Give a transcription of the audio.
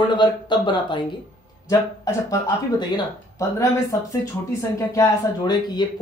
पूर्ण वर्ग तब बना पाएंगे जब, अच्छा आप ही बताइए ना, 15 में सबसे छोटी संख्या क्या ऐसा जोड़े कि ये।